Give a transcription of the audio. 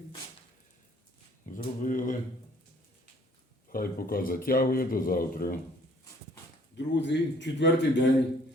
Зробили. Хай поки затягує до завтра. Друзі, четвертий день.